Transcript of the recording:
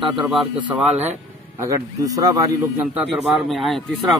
दरबार का सवाल है, अगर दूसरा बारी लोग जनता दरबार में आए, तीसरा।